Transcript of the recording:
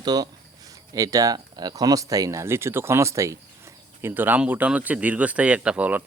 তো এটা ক্ষণস্থায়ী না, লিচু তো ক্ষণস্থায়ী, কিন্তু রামবুটান হচ্ছে দীর্ঘস্থায়ী একটা ফল।